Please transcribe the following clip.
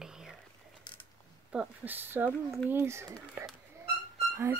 But for some reason, I